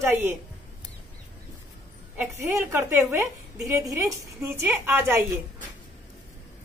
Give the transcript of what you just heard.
जाइए। एक्सहेल करते हुए धीरे धीरे नीचे आ जाइए।